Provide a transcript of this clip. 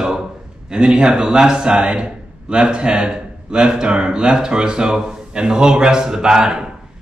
And then you have the left side, left head, left arm, left torso, and the whole rest of the body.